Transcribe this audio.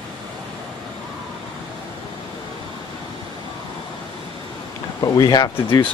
But we have to do